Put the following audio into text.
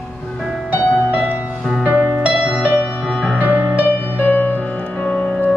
(no speech)